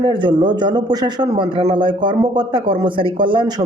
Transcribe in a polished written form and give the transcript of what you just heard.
জন্য জনপ্রশাসন মন্ত্রণালয় কর্মকর্তা কর্মচারী কল্যাণ।